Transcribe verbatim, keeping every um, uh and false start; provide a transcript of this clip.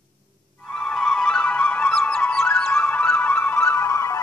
(no speech)